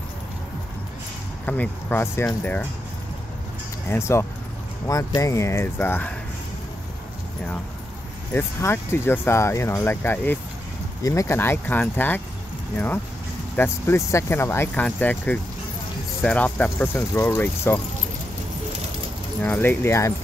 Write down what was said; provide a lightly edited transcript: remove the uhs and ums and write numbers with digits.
Coming across here and there. And so one thing is, you know, it's hard to just, you know, like if you make an eye contact, you know, that split second of eye contact could set off that person's road rage. So, you know, lately I'm